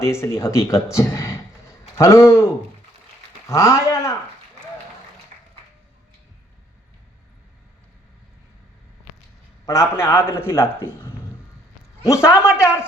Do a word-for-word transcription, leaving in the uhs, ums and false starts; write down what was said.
દેશની હકીકત છે. હલો, હા યા ના? પણ આપને આગ નથી લાગતી. હું શા માટે?